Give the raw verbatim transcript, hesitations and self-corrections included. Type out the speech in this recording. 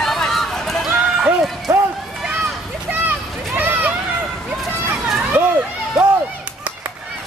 Help, help! Go, go!